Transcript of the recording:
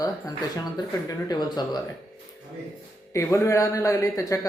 आणि त्याच्यानंतर continue table चालू झाले. टेबल वेळाने लागले त्याच्या.